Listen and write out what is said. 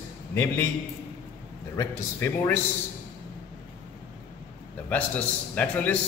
namely the rectus femoris, the vastus lateralis.